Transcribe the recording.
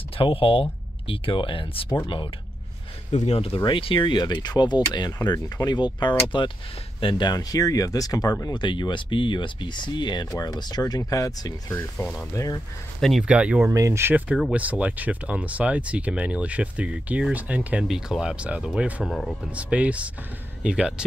Tow haul, eco, and sport mode. Moving on to the right here, you have a 12 volt and 120 volt power outlet. Then down here, you have this compartment with a USB, USB-C, and wireless charging pad, so you can throw your phone on there. Then you've got your main shifter with select shift on the side, so you can manually shift through your gears and can be collapsed out of the way from our open space. You've got two